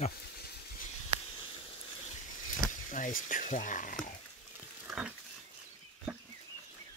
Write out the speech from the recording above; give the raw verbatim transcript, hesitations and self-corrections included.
Nice try.